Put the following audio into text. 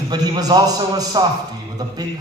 But he was also a softie with a big